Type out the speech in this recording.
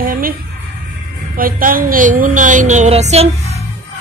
Están en una inauguración.